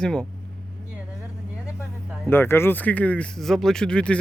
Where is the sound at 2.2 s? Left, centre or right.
Left.